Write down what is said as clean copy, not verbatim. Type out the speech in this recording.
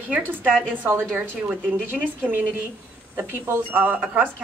Here to stand in solidarity with the Indigenous community, the peoples across.